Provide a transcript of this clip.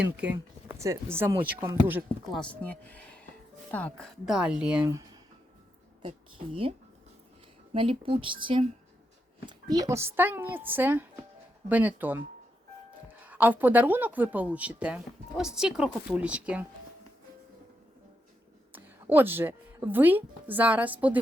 Це з замочком дуже класні. Так, далі такі на ліпучці. І останнє це Бенетон. А в подарунок ви получите ось ці крохотулечки. Отже, ви зараз подивитеся.